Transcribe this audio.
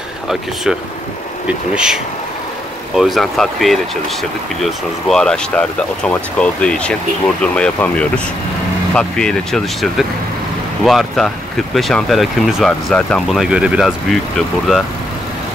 Aküsü bitmiş. O yüzden takviye ile çalıştırdık. Biliyorsunuz bu araçlarda otomatik olduğu için vurdurma yapamıyoruz. Takviye ile çalıştırdık. Varta 45 amper akümüz vardı. Zaten buna göre biraz büyüktü. Burada.